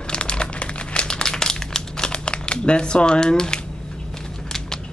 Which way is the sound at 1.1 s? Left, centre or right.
Centre.